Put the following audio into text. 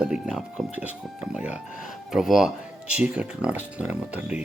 తండ్రి జ్ఞాపకం చేసుకుంటున్నామయ్యా. ప్రభా, చీకట్లు నడుస్తున్నారేమో తండ్రి.